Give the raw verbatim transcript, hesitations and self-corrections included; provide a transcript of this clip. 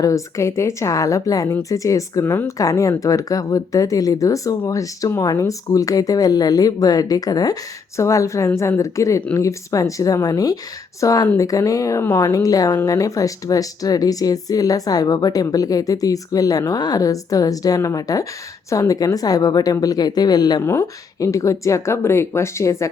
రోజుకైతే చాలా ప్లానింగ్స్ చేసుకున్నాం, కానీ ఎంతవరకు అవ్వద్దో తెలీదు. So first morning స్కూల్కి అయితే వెళ్ళాలి, బర్త్డే కదా. సో వాళ్ళ ఫ్రెండ్స్ అందరికీ రిటర్న్ గిఫ్ట్స్ పంచుదామని. సో అందుకనే మార్నింగ్ లేవంగానే first first ready చేసి ఇలా సాయిబాబా టెంపుల్కి అయితే తీసుకువెళ్ళాను. ఆ రోజు థర్స్డే అన్నమాట. సో అందుకని సాయిబాబా టెంపుల్కి అయితే వెళ్ళాము. ఇంటికి వచ్చాక బ్రేక్ఫాస్ట్ చేశాక.